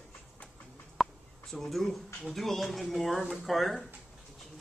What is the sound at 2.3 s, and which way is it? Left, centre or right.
Speech, centre.